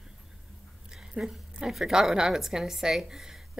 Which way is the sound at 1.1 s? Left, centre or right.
Centre.